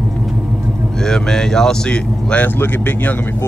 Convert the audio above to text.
Yeah, man, y'all see it. Last look at Big Youngin before.